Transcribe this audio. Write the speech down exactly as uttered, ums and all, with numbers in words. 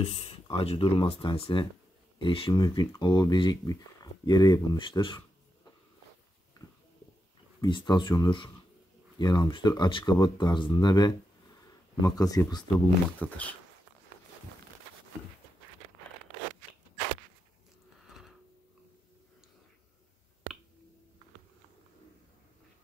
Acil Durum Hastanesi'ne erişim mümkün olabilecek bir yere yapılmıştır. Bir istasyondur. Yer almıştır. Açık hava tarzında ve makas yapısı da bulunmaktadır.